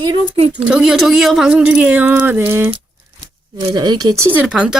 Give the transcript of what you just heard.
이렇게 저기요, 저기요, 방송 중이에요. 네. 네, 자, 이렇게 치즈를 반.